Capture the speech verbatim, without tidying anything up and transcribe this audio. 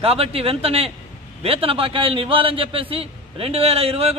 కాబట్టి వెంటనే వేతన బకాయిలను ఇవ్వాలని చెప్పేసి రెండు వేల ఇరవై.